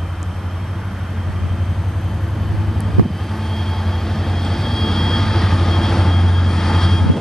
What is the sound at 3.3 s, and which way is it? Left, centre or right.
Vehicle, centre.